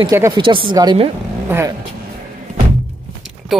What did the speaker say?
क्या क्या फीचर्स इस गाड़ी में है। तो।